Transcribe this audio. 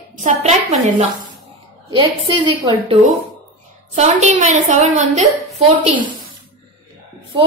Subtract பண்ணிடலாம். X is equal to 17 minus 7 வந்து 14.